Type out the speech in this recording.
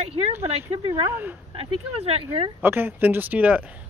Right here, but I could be wrong. I think it was right here. Okay, then just do that.